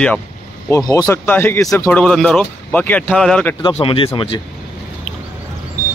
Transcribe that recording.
आप, और हो सकता है कि इससे थोड़े बहुत अंदर हो, बाकी 18,000 कट्टे तो आप समझिए।